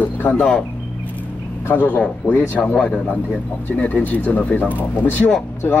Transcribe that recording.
看到看守所围墙外的蓝天哦，今天的天气真的非常好。我们希望这个。